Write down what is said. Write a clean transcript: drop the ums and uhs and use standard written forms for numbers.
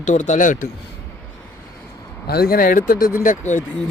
ഇട്ട് കൊടുത്താലേ കിട്ടും. അതിങ്ങനെ എടുത്തിട്ട് ഇതിന്റെ.